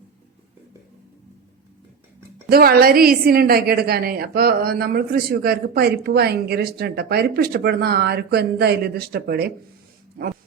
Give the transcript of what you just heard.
ഇത് വളരെ ഈസിന് ഉണ്ടാക്കിയെടുക്കാനായി. അപ്പോൾ നമ്മൾ തൃശ്ശൂർക്കാർക്ക് പരിപ്പ് ഭയങ്കര ഇഷ്ടമുണ്ട്. പരിപ്പ് ഇഷ്ടപ്പെടുന്ന ആർക്കും എന്തായാലും ഇത് ഇഷ്ടപ്പെടും.